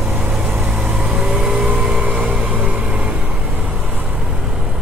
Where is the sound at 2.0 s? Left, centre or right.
Centre.